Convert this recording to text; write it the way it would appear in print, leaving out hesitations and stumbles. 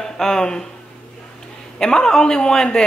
Am I the only one that